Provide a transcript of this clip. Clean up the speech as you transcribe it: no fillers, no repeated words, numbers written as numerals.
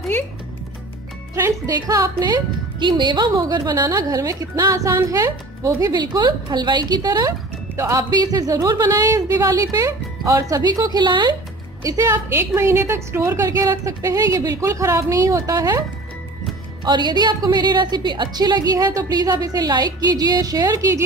अभी। फ्रेंड्स, देखा आपने कि मेवा मोगर बनाना घर में कितना आसान है, वो भी बिल्कुल हलवाई की तरह। तो आप भी इसे ज़रूर बनाएं इस दिवाली पे और सभी को खिलाएं। इसे आप एक महीने तक स्टोर करके रख सकते हैं, ये बिल्कुल ख़राब नहीं होता है। और यदि आपको मेरी रेसिपी अच्छी लगी है तो प्लीज़ आप इसे लाइक कीजिए, शेयर कीजिए।